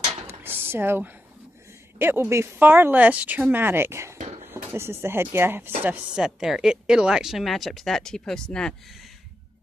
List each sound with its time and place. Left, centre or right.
0.4 s a sound: right
2.0 s a woman's voice: right
2.6 s speech: right
3.0 s speech: right
6.2 s speech: centre